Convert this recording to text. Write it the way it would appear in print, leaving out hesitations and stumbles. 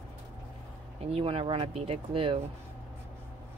And you want to run a bead of glue.